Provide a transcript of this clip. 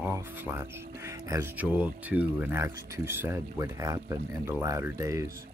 All flesh, as Joel 2 and Acts 2 said would happen in the latter days.